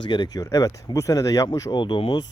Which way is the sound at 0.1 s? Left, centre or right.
Left.